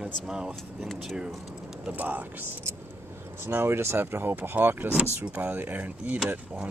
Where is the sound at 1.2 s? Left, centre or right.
Centre.